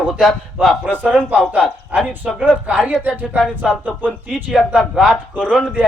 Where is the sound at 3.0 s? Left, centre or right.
Right.